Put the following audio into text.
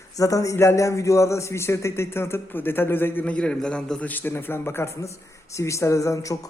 Zaten ilerleyen videolarda switchleri tek tek tanıtıp detaylı özelliklerine girerim. Zaten data sheetlerine falan bakarsınız. Switchler zaten çok.